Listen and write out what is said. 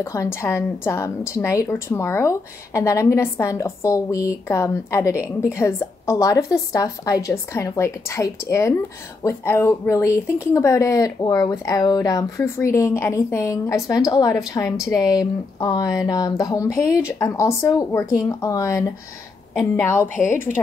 Content tonight or tomorrow, and then I'm gonna spend a full week editing, because a lot of the stuff I just kind of like typed in without really thinking about it or without proofreading anything. I spent a lot of time today on the homepage. I'm also working on a now page, which